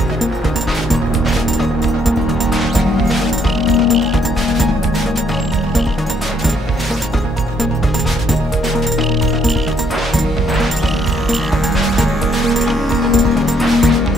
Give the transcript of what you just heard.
(no speech)